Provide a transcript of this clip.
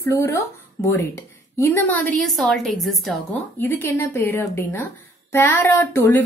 ஃப்ளூரோபோரேட். இந்த மாதிரியும் salt exist ஆகும். இதுக்கு என்ன பேரு அப்படின்னா பேரா.